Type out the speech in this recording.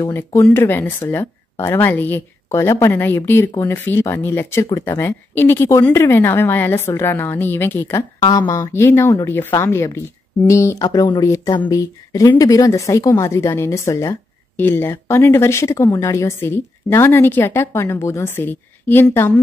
உன்னை கொன்றுவேன்னு சொல்ல, பரவாயில்லையே கொலை பண்ணுனா எப்படி இருக்கும்னு ஃபீல் பண்ணி லெக்சர் கொடுத்தவன் இன்னைக்கு கொன்றுவேன் அவன் வாயால சொல்றானான்னு இவன் கேட்க, ஆமா ஏன்னா உன்னுடைய ஃபேமிலி அப்படி, நீ அப்புறம் உன்னுடைய தம்பி ரெண்டு பேரும் அந்த சைக்கோ மாதிரி தானேன்னு சொல்ல, இல்ல 12 வருஷத்துக்கு முன்னாடியும் சரி நான் அன்னைக்கு அட்டாக் பண்ணும் போதும் சரி என் தம்பி.